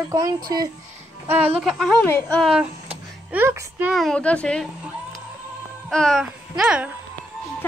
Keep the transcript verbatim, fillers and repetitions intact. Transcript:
Going to uh, look at my helmet. Uh, it looks normal, does it? Uh, no.